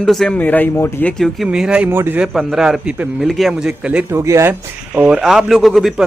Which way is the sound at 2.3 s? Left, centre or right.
Centre.